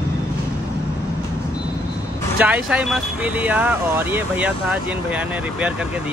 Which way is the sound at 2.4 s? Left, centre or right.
Centre.